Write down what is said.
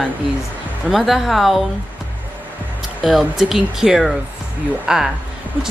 Is no matter how taken care of you are, which